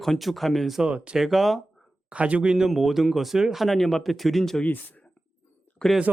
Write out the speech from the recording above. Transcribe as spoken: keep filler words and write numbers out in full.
건축하면서 제가 가지고 있는 모든 것을 하나님 앞에 드린 적이 있어요. 그래서.